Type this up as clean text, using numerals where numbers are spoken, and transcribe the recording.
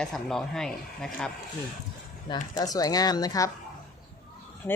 สำรองให้นะครับนี่ นะก็สวยงามนะครับ